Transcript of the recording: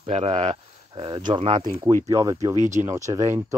Per giornate in cui piove, piovigina o c'è vento.